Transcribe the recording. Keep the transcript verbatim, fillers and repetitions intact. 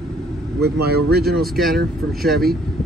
With my original scanner from Chevy.